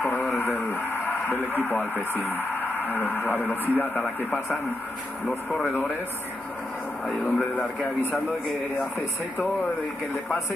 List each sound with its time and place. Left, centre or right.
0.0 s radio: left
0.6 s speech: left
7.1 s speech: centre